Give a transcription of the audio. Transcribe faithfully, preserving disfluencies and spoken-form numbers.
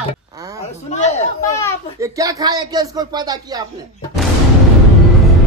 अरे सुनिए, ये क्या खाया, क्या इसको पैदा किया आपने?